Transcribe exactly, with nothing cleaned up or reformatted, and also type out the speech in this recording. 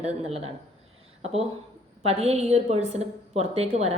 എന്നുള്ളതാണ്. അപ്പോൾ പതിയെ ഈ ഒരു പേഴ്സണ് പുറത്തേക്ക് വരാൻ.